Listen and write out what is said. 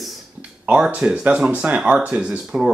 Artists. That's what I'm saying. Artists is plural.